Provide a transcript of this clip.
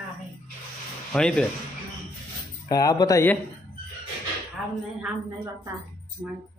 वहीं पे। क्या आप बताइए। हम नहीं बताएं।